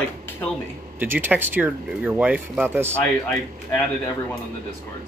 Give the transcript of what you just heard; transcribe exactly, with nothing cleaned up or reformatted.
Like, kill me. Did you text your your wife about this? I, I added everyone on the Discord.